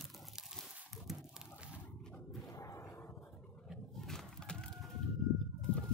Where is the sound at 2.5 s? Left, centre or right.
Left.